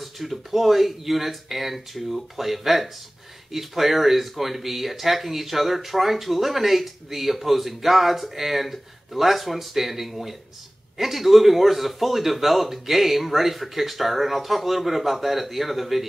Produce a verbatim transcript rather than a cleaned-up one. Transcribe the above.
To deploy units and to play events. Each player is going to be attacking each other, trying to eliminate the opposing gods, and the last one standing wins. Antediluvian Wars is a fully developed game ready for Kickstarter, and I'll talk a little bit about that at the end of the video.